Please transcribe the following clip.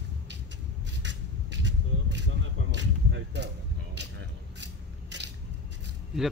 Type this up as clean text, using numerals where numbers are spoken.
晚上来帮我们拍照了。好，太好了。